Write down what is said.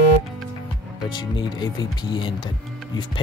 But you need a VPN that you've paid.